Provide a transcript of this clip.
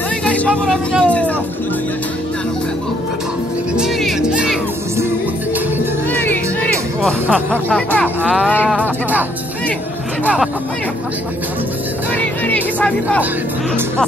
너희가 힙합을 하느냐? 의리 의리 의리 의리 힙합 힙합 의리 힙합 의리 의리 의리 힙합 힙합.